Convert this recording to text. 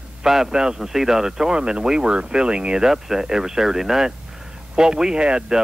5,000-seat auditorium, and we were filling it up every Saturday night. What we had,